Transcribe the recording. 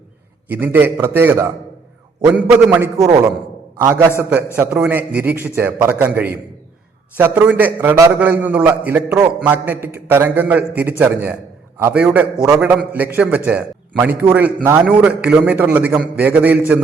ഇതിന്റെ പ്രത്യേകത 9 മണിക്കൂറോളം ആകാശത്ത് ശത്രുവിനെ നിരീക്ഷിച്ച് പറക്കാൻ കഴിയും. ശത്രുവിന്റെ റഡാറുകളിൽ നിന്നുള്ള ഇലക്ട്രോ മാഗ്നറ്റിക് തരംഗങ്ങൾ തിരിച്ചറിഞ്ഞ് അവയുടെ ഉറവിടം ലക്ഷ്യം വെച്ച് മണിക്കൂറിൽ 400 കിലോമീറ്ററിലധികം വേഗതയിൽ ചെന്ന്.